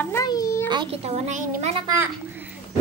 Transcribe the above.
Warnain. Ayo kita warnain di mana, Kak?